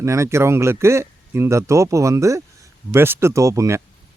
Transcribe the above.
நினைக்கிறவங்களுக்கு இந்த தோப்பு வந்து பெஸ்ட்டு தோப்புங்க.